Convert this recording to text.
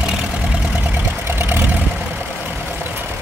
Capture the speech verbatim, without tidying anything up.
(no speech)